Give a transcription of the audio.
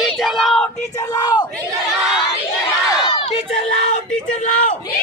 Teacher लाओ, teacher लाओ, teacher लाओ, टीचर लाओ।